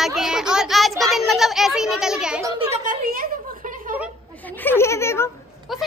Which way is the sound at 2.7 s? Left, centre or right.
Right.